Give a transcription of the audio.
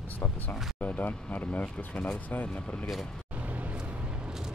Slap this on. Done. Now to measure this for another side and then put them together.